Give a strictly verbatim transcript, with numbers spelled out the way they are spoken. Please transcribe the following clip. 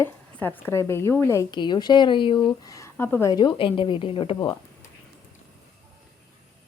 Subscribe ചെയ്യൂ, like ചെയ്യൂ, share ചെയ്യൂ. അപ്പോൾ വരൂ, എന്റെ വീഡിയോയിലോട്ട് പോവാം.